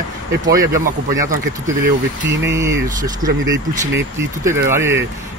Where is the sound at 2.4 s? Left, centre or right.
Centre.